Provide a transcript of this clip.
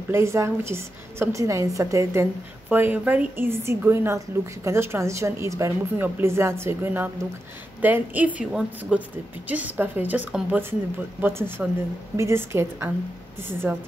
Blazer, which is something I inserted. Then for a very easy going out look, you can just transition it by removing your blazer to a going out look. Then if you want to go to the beach, this is perfect. Just unbutton the buttons on the midi skirt and this is out.